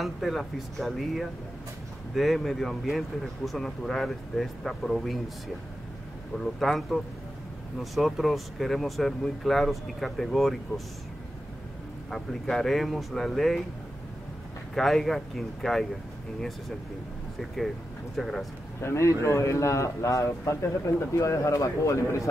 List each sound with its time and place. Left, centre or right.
0.0 s speech: centre
6.4 s speech: centre
12.1 s speech: centre
14.7 s speech: centre
18.1 s speech: centre
18.8 s speech: left